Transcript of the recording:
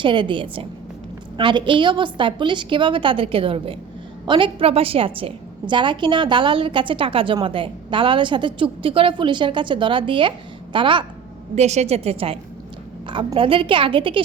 ছেড়ে দিয়েছে। আর এই অবস্থায় পুলিশ কীভাবে তাদেরকে ধরবে? অনেক প্রবাসী আছে যারা কিনা দালালের কাছে টাকা জমা দেয়, দালালের সাথে চুক্তি করে পুলিশের কাছে ধরা দিয়ে তারা দেশে যেতে চায়। আপনাদেরকে আগে থেকে।